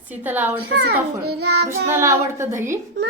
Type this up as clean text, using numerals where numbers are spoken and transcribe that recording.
सीताला आवडतं सीताफळ, कृष्णाला आवडतं दही.